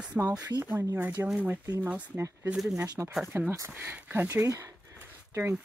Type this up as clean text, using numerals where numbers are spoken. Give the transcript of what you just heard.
Small feat when you are dealing with the most visited national park in the country during.